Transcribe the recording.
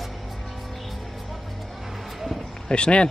Ayos na yan.